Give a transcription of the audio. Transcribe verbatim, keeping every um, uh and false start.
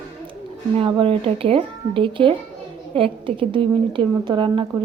আমি আবার এটাকে ডেকে এক থেকে দুই মিনিটের মতো রান্না করে।